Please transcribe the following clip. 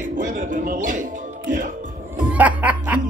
Wetter than a lake. Yeah.